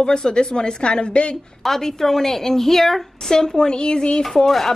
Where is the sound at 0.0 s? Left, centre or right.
Left.